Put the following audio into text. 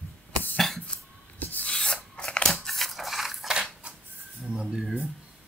আমাদের।